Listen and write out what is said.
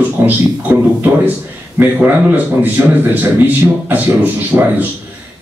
Los conductores, mejorando las condiciones del servicio hacia los usuarios.